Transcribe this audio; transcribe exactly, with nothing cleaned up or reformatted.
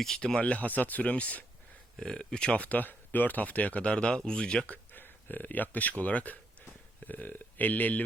Büyük ihtimalle hasat süremiz üç hafta dört haftaya kadar daha uzayacak. Yaklaşık olarak elli elli.